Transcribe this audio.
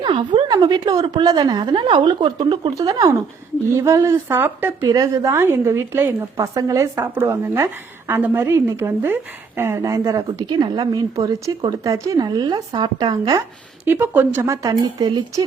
அவளும் நம்ம வீட்டில் ஒரு புள்ள தானே, அதனால அவளுக்கு ஒரு துண்டு கொடுத்து தானே ஆகணும். இவளு சாப்பிட்ட பிறகுதான் எங்கள் வீட்டில் எங்கள் பசங்களே சாப்பிடுவாங்கங்க. அந்த மாதிரி இன்னைக்கு வந்து நயன்தாரா குட்டிக்கு நல்லா மீன் பொரிச்சு கொடுத்தாச்சு, நல்லா சாப்பிட்டாங்க. இப்போ கொஞ்சமாக தண்ணி தெளித்து.